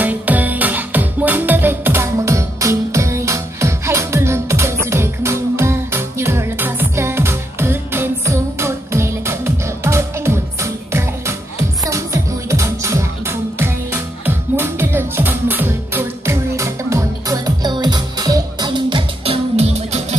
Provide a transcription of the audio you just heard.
Muốn nói với tất cả mọi người tìm đây, hãy luôn luôn cười dù đời không như mơ, như roller coaster, cứ lên xuống một ngày là thẫn thờ. Ôi anh buồn gì vậy? Sống rất vui để anh chỉ là anh không thấy. Muốn đưa luôn cho anh nụ cười của tôi và tâm hồn này của tôi, để anh bắt đầu nhìn mọi thứ.